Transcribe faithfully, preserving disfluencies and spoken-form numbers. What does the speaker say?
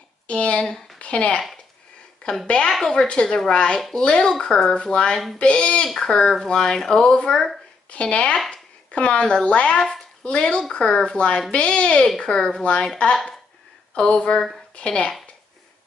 In, connect. Come back over to the right, little curved line, big curved line over, connect. Come on the left, little curved line, big curved line, up, over, connect.